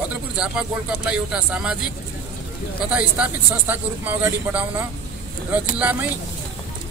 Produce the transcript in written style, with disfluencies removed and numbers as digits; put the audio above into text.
Bhadrapur Jhapa gold कपलाई एउटा सामाजिक तथा स्थापित संस्थाको रूपमा अगाडि बढाउन र जिल्लामै।